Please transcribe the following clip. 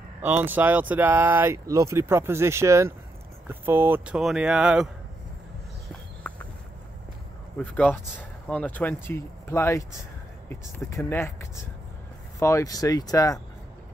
On sale today, lovely proposition, the Ford Tourneo. We've got on a 20 plate, it's the Connect 5-seater.